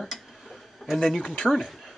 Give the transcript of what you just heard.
And then you can turn it.